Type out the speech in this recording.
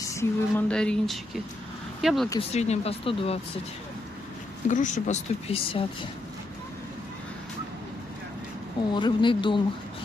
Красивые мандаринчики. Яблоки в среднем по 120. Груши по 150. О, рыбный дом.